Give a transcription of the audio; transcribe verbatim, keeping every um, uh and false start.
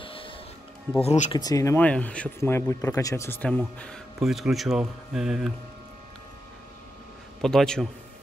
Бо грушки цієї немає. Що тут має бути, прокачати систему, повідкручував е- подачу.